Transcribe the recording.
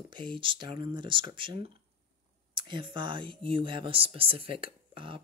Page down in the description if you have a specific